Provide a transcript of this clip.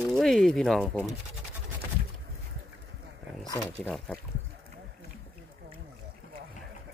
ย พี่น้องผม อันซ่อนพี่น้องครับ